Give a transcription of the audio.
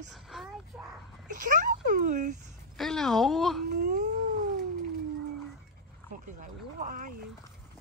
Cows! Hello. Moo. Humphrey's like, what are you?